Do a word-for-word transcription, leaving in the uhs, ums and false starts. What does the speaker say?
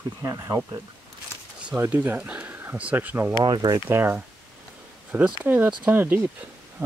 We can't help it. So I do got a section of log right there. For this guy, that's kind of deep.